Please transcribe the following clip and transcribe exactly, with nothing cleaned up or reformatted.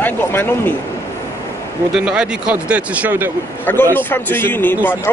I got mine on me. Well, then the I D card's there to show that. We, I got Northampton Uni, but.